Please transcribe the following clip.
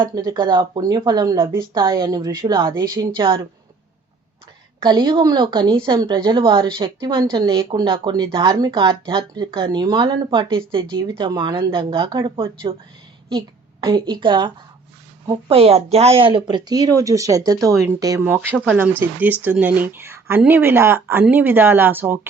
ఆధ్యాత్మికత పుణ్యఫలం లభిస్తాయని ఋషులు ఆదేశించారు. కలియుగంలో కనీసం ప్రజలు వారు శక్తివంచన లేకుండా కొన్ని ధార్మిక ఆధ్యాత్మిక నియమాలను పాటిస్తే జీవితం ఆనందంగా గడపవచ్చు. ఇక 30 అధ్యాయాలు ప్రతిరోజు శ్రద్ధతో వింటే మోక్షఫలం సిద్ధిస్తుందని, అన్ని విధాల సౌఖ్యం.